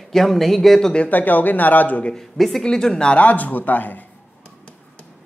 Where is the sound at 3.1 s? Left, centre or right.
Left.